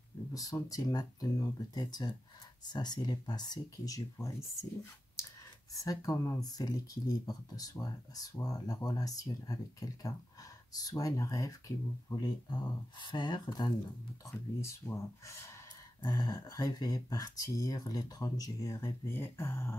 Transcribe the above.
Vous sentez maintenant peut-être, ça c'est le passé que je vois ici. Ça commence l'équilibre de soi, soit la relation avec quelqu'un, soit un rêve que vous voulez faire dans votre vie, soit rêver partir l'étranger, rêver.